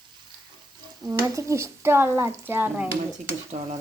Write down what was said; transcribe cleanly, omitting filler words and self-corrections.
ഉമ്മച്ചിക്ക് ഇഷ്ടമുള്ള അച്ചാറായത്. ഉമ്മച്ചിക്ക് ഇഷ്ടമുള്ളത്.